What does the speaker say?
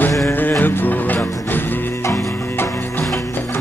Waggur aql-i.